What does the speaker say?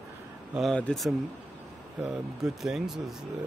Did some good things.